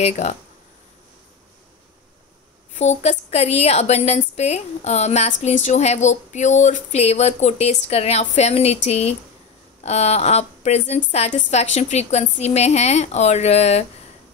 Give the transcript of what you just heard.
Focus करिए abundance पे। Masculines जो है वो प्योर फ्लेवर को टेस्ट कर रहे हैं, आप फेमिनिटी, आप present satisfaction frequency में हैं और।